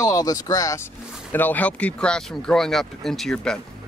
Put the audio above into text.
All this grass, and it'll help keep grass from growing up into your bed.